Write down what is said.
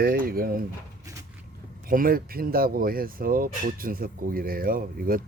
이거는 봄에 핀다고 해서 보춘석곡이래요. 이것